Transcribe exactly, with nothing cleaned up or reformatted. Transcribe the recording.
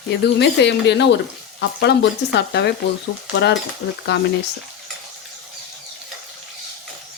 எதுவுமே செய்ய முடியும்னா ஒரு அப்பளம் பொரித்து சாப்பிட்டாவே போதும், சூப்பராக இருக்கும் இதுக்கு காம்பினேஷன்.